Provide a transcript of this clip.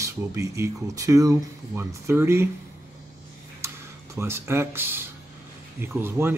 Will be equal to 130 plus x equals 1.